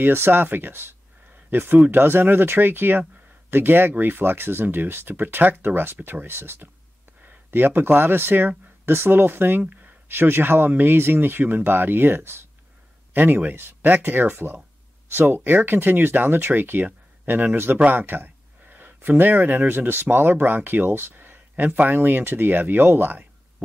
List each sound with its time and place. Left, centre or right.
0.0 s speech: right